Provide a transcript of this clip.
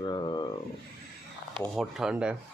बहुत ठंड है।